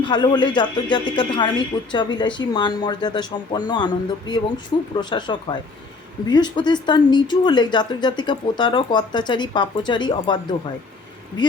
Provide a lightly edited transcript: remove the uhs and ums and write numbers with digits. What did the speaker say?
ভালো হলে জাতক জাতিকা ধার্মিক, উচ্চাভিলাষী, মান মর্যাদা সম্পন্ন, আনন্দপ্রিয় এবং সুপ্রশাসক হয়। বৃহস্পতির স্থান নিচু হলে জাতক জাতিকা প্রতারক, অত্যাচারী, পাপচারী, অবাধ্য হয়।